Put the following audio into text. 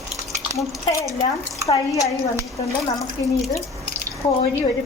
മുട്ടയെല്ലാം fry ആയി വന്നിട്ടുണ്ട്. നമുക്കിനി ഇത് കോരി ഒരു